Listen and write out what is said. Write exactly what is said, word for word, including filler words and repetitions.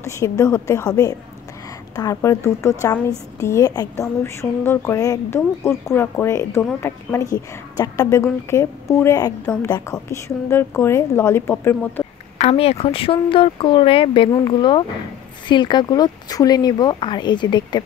সিদ্ধ হতে হবে। তারপরে দুটো চামচ দিয়ে একদম সুন্দর করে একদম কুরকুরা করে দোনোটা, মানে কি চারটা বেগুনকে পুড়ে একদম দেখো কি সুন্দর করে ললিপপের মতো। আমি এখন সুন্দর করে বেগুনগুলো সিল্কাগুলো ছুলে নিব। আর এই যে দেখতে।